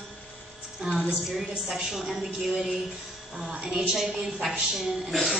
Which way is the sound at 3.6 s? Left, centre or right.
Centre.